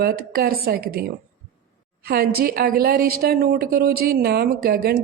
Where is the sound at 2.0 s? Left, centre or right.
Right.